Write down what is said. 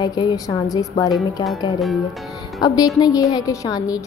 कि ये शानज़े इस बारे में क्या कह रही है। अब देखना यह है कि शानी।